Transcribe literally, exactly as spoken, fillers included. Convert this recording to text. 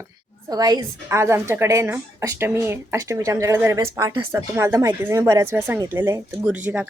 So guys, आज आमच्याकडे ना अष्टमी आहे. अष्टमीच्या आमच्याकडे दरवेळेस पाठ असतात, तुम्हाला तर माहितीच आहे, मी बऱ्याच वेळा सांगितलेलं आहे. तर गुरुजी काका.